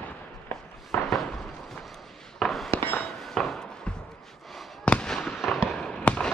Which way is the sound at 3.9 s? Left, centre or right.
Left.